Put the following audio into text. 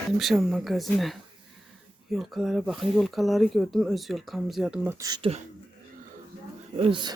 Gəlmişəm mağazinə. Yolkalara baxın. Yolkaları gördüm, öz yolkamız yadıma düşdü. Öz.